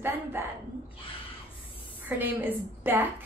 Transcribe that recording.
Ben Ben. Yes. Her name is Beck.